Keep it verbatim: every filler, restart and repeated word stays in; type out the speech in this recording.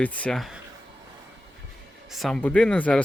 Сам будинок зараз.